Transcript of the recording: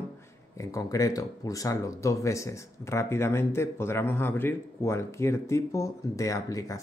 En concreto, pulsarlo dos veces rápidamente, podremos abrir cualquier tipo de aplicación.